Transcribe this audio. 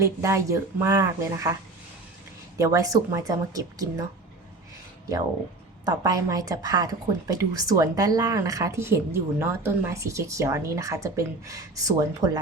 ลิตได้เยอะมากเลยนะคะ เดี๋ยวไว้สุกมาจะมาเก็บกินเนาะ เดี๋ยวต่อไปไม้จะพาทุกคนไปดูสวนด้านล่างนะคะ ที่เห็นอยู่เนาะต้นไม้สีเขียวๆอันนี้นะคะ จะเป็นสวนผล